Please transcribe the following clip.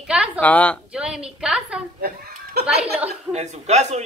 Caso, yo en mi casa bailo. En su caso.